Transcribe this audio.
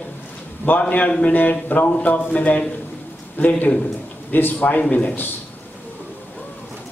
Barnyard millet, brown top millet, little millet. These five millets.